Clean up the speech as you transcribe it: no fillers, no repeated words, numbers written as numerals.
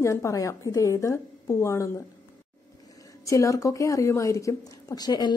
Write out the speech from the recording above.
ഞാൻ പറയാം ഇത് ഏത് പൂവാണെന്ന്. ചിലർക്കൊക്കെ അറിയുമായിരിക്കും, പക്ഷെ.